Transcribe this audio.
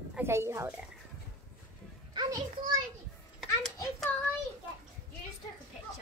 Okay, you hold it. And if I get... You just took a picture.